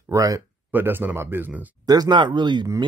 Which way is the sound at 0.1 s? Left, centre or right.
Right.